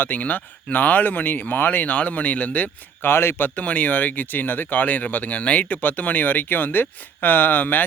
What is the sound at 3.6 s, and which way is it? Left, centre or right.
Speech, left.